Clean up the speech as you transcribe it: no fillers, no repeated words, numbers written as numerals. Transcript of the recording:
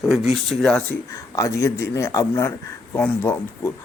তবে বৃশ্চিক রাশি, আজকের দিনে আপনার কম।